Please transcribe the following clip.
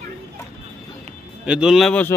এই দোলনায় বসো।